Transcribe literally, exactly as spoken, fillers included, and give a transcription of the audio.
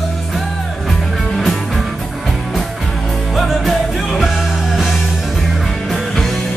Wanna make you mine.